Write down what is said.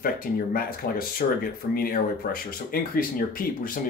Affecting your it's kind of like a surrogate for mean airway pressure. So increasing your PEEP, which is something